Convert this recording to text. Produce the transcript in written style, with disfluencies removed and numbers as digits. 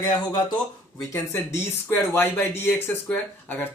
गया होगा तो we can say d square y by d x square. अगर।